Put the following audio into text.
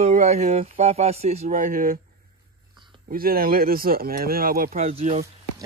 Right here, 556 right here. We just done lit this up, man. Me and my boy Prodigio.